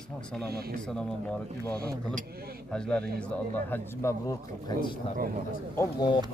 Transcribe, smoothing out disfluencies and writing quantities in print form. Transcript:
Sog' salomat, eson omon borib ibodat qilib, hajlaringizni Alloh hajji mabrur qilib qaytishni nasib. Alloh.